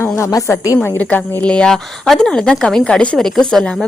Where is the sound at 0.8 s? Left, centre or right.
Left; by 3.9 s centre.